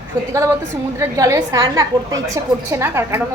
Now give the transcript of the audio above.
সত্যি কথা বলতে সমুদ্রের জলে স্নান না করতে ইচ্ছে করছে না, তার কারণ।